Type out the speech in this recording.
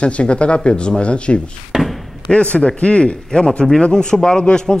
150 HP, dos mais antigos. Esse daqui é uma turbina de um Subaru 2.0.